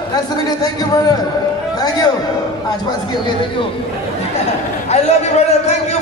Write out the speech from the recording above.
Nice to meet you. Thank you, brother. Thank you. Ah, cepat sikit. Okay, thank you. I love you, brother. Thank you.